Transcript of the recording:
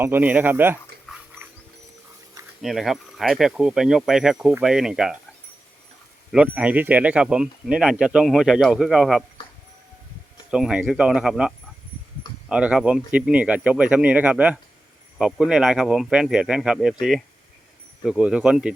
องตัวนี้นะครับเด้อ นี่แหละครับขายแพ็คคู่ไปยกไปแพ็คคู่ไปนี่ก็ ลดให้พิเศษเลยครับผมในด้านจะส่งหัวเฉยาคือเก่าครับ ส่งให้คือเก่านะครับเนาะ เอาละครับผมคลิปนี้ก็จบไปสำนี้นะครับเด้อ ขอบคุณหลายๆครับผมแฟนเพจแฟนคลับ FC ทุกผู้ทุกคนติด